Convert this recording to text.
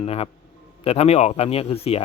นะครับ แต่ถ้าไม่ออกตามนี้คือเสีย